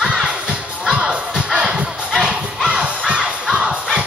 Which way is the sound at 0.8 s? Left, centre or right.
Centre.